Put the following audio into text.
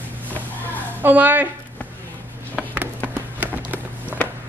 Oh my.